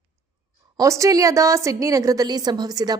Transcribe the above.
ಆಸ್ಟ್ರೇಲಿಯಾದ ಸಿಡ್ನಿ ನಗರದಲ್ಲಿ ಸಂಭವಿಸಿದ.